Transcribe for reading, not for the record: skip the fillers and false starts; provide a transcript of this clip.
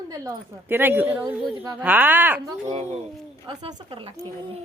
ते नाही घेऊ. हा. असं असं करावं लागते.